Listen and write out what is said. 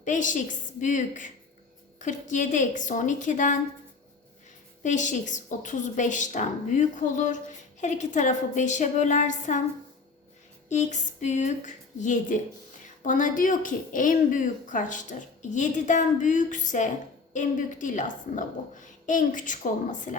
5x büyük 47 eksi 12'den, 5x 35'ten büyük olur. Her iki tarafı 5'e bölersem x büyük 7. Bana diyor ki en büyük kaçtır? 7'den büyükse en büyük değil aslında bu. En küçük olması lazım.